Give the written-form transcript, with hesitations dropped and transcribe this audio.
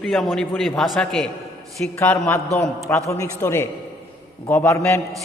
বিষ্ণুপ্রিয়া মণিপুরী ভাষাকে শিক্ষার মাধ্যম প্রাথমিক স্তরে গভর্নমেন্ট।